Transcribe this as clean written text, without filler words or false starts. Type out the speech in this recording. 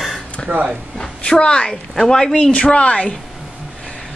Try. Try. And what I mean try.